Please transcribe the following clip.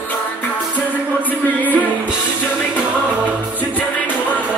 เธอทั้งหมดที่มีฉันจะไม่โกหกฉันจะไม่มัว